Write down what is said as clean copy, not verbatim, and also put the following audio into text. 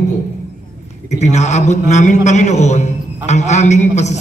Ipinaabot namin, Panginoon, ang aming pasasalamat.